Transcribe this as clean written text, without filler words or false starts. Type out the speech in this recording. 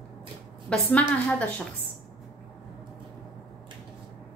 بس مع هذا الشخص.